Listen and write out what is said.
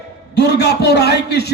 Durgapur IKC.